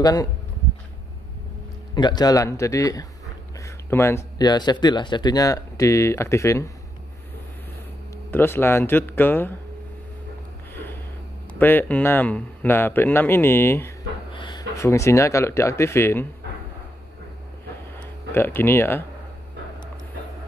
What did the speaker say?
Kan nggak jalan, jadi lumayan ya safety lah, safety-nya diaktifin. Terus lanjut ke P6. Nah, P6 ini fungsinya kalau diaktifin kayak gini ya.